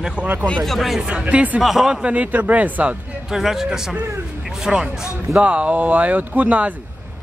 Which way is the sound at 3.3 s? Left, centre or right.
Centre.